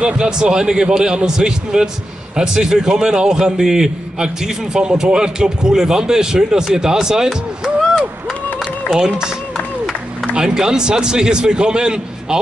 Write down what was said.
Platz noch einige Worte an uns richten wird. Herzlich willkommen auch an die Aktiven vom Motorradclub Kuhle Wampe. Schön, dass ihr da seid. Und ein ganz herzliches Willkommen.